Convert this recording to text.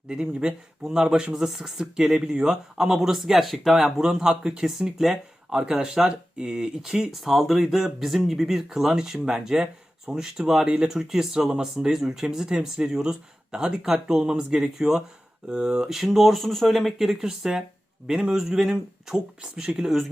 Dediğim gibi bunlar başımıza sık sık gelebiliyor. Ama burası gerçekten, yani buranın hakkı kesinlikle arkadaşlar iki saldırıydı bizim gibi bir klan için bence. Sonuç itibariyle Türkiye sıralamasındayız. Ülkemizi temsil ediyoruz. Daha dikkatli olmamız gerekiyor. İşin doğrusunu söylemek gerekirse benim özgüvenim çok pis bir şekilde özgüven.